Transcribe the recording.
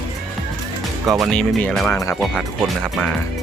ก็วันนี้ไม่มีอะไรมากนะครับ ก็พาทุกคนนะครับมา